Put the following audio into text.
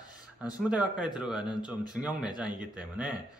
한 20대 가까이 들어가는 좀 중형 매장이기 때문에.